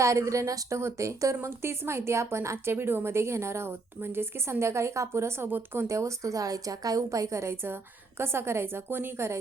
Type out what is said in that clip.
दारिद्र्य नष्ट होते. तर मग तीच माहिती आपण आजच्या व्हिडिओमध्ये घेणार आहोत. म्हणजेच की संध्याकाळी कापुरासोबत कोणत्या वस्तू जाळायच्या, काय उपाय करायचं, कसा करायचा, कोणी करायचा.